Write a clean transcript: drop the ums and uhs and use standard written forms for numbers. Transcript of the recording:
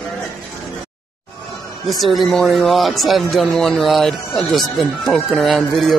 This early morning rocks, I haven't done one ride. I've just been poking around video.